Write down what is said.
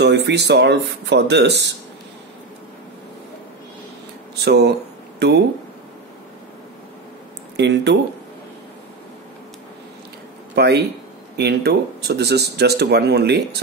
So if we solve for this, so 2 into pi into, so this is just 1 only. So